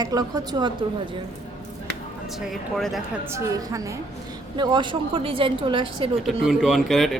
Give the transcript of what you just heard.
1,74,000। আচ্ছা, এরপরে দেখাচ্ছি এখানে মানে অসংখ্য ডিজাইন চলে আসছে নতুন নতুন। 21 ক্যারেট।